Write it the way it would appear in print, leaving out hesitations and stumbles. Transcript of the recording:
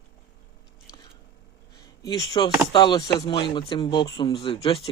І що сталося з моїм оцим боксом з джойстиком?